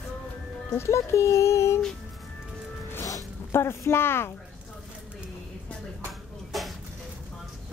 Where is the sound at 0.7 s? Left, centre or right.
Left.